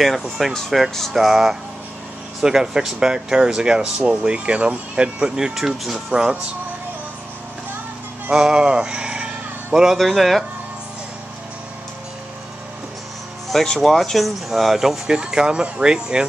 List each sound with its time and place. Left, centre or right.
0.0 s speech: centre
0.5 s speech: centre
8.3 s sheep: centre
9.9 s speech: centre
13.5 s speech: centre